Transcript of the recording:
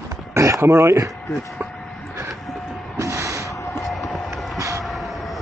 I'm alright.